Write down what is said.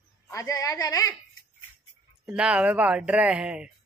आजा, आजा ना। ना, वे बाहर डरे है।